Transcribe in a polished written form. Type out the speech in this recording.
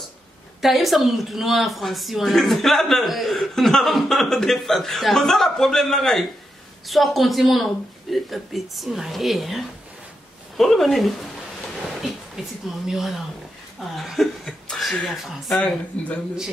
Tayebisa mutu no wana Francis wana. Oza na problème na ngai. Soit continue mona obeta petit na ye. Oloba nini? Petite momi wana. Chez ya Francis. Nzambe.